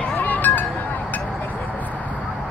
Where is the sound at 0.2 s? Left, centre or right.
Left.